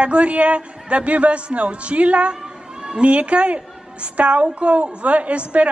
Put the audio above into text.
Zagorje, da bi vas naučila nekaj stavkov v esperantu.